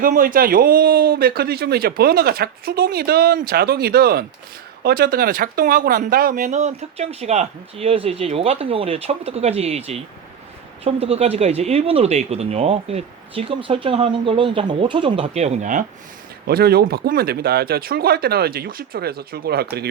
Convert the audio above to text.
지금은 이제 요 메커니즘은 이제 버너가 수동이든 자동이든 어쨌든 간에 작동하고 난 다음에는 특정 시간, 여기서 이제 요 같은 경우는 처음부터 끝까지가 이제 1분으로 돼 있거든요. 지금 설정하는 걸로는 이제 한 5초 정도 할게요, 그냥. 어차피 요거 바꾸면 됩니다. 자, 출고할 때는 이제 60초로 해서 출고를 할 거니까.